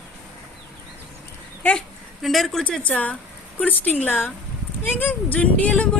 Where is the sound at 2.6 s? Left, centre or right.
Centre.